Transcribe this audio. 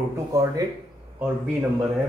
Protochordate और B number है।